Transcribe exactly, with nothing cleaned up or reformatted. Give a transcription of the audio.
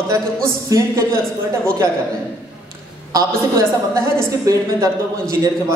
होता है कि उस फील्ड के जो एक्सपर्ट है वो क्या कर रहे हैं। आप में से कोई ऐसा बंदा है जिसके पेट में दर्द हो, वो इंजीनियर के पास?